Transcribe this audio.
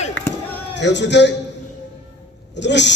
Theu sui the.